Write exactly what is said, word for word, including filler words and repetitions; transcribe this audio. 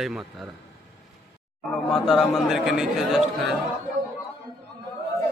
जय माता तारा। हम लोग माँ तारा मंदिर के नीचे जस्ट खड़े हैं।